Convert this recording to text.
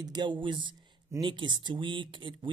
هيتجوز next week.